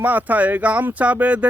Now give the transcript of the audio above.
মাথায় গামছা বেঁধে।